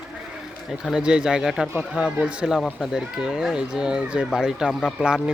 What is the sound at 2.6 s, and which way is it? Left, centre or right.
Speech, centre.